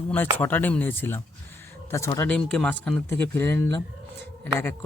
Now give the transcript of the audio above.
মনে হয় 6টা ডিম নিয়েছিলাম। তা 6টা ডিমকে মাঝখানের থেকে ফেলে নিলাম। এটা এক এক।